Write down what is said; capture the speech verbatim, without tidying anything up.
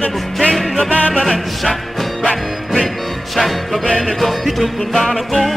King of Babylon, Shadrach, Meshach, Abednego. He took a lot of gold.